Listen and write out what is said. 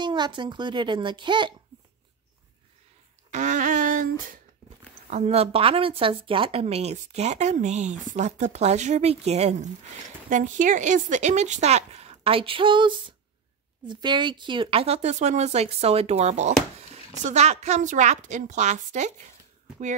That's included in the kit. And on the bottom it says, "Get amazed, get amazed, let the pleasure begin." Then here is the image that I chose. It's very cute. I thought this one was like so adorable. So that comes wrapped in plastic.